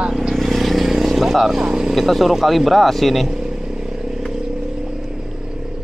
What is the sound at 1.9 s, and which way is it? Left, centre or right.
Speech, centre.